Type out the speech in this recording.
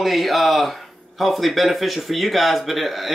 Only hopefully beneficial for you guys, but